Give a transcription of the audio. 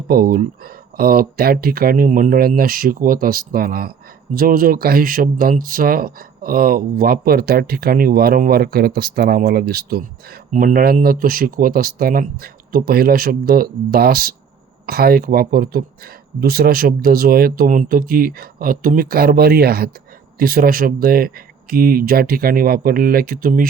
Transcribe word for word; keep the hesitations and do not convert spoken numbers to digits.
पौल अ, त्या ठिकाणी मंडळांना शिकवत असताना जवळजवळ काही शब्दांचा अ, वापर त्या ठिकाणी वारंवार करत असताना आम्हाला दिसतो. मंडळांना तो शिकवत असताना तो पहिला शब्द दास हा एक वापरतो. दुसरा शब्द जो आहे तो म्हणतो की अ, तुम्ही कारभारी आहात. तिसरा शब्द आहे की ज्या ठिकाणी वापरलेला आहे की तुम्ही.